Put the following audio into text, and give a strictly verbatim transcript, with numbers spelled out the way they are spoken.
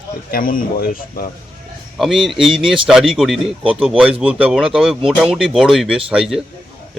কেমন বয়স বা? আমি এই নিয়ে স্টাডি করিনি, কত বয়স বলতে পারবো না, তবে মোটামুটি বড়ই বেশ সাইজে।